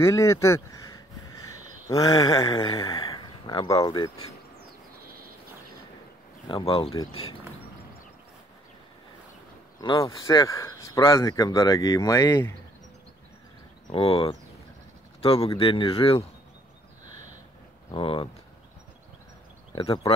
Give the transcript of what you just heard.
Или это... Обалдеть. Обалдеть. Ну, всех с праздником, дорогие мои. Вот. Кто бы где ни жил. Вот. Это